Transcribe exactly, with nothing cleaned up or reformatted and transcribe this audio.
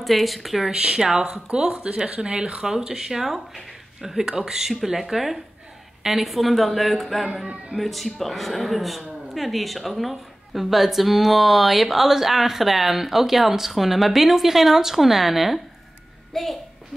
Deze kleur sjaal gekocht. Dat is echt zo'n hele grote sjaal. Dat vind ik ook super lekker. En ik vond hem wel leuk bij mijn mutsie passen. Dus ja, die is er ook nog. Wat mooi. Je hebt alles aangedaan. Ook je handschoenen. Maar binnen hoef je geen handschoenen aan, hè? Nee.